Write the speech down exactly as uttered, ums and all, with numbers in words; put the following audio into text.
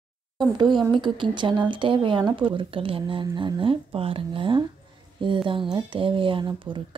Welcome to Yummy cooking channel. தேவையான பொருட்கள் என்னென்னு பாருங்கள். இதுதாங்க தேவையான பொருட்கள்.